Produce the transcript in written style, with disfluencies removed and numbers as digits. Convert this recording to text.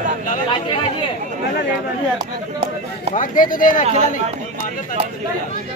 भाग दे तो देना, खिला नहीं।